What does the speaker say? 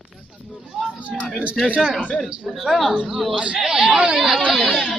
Es que.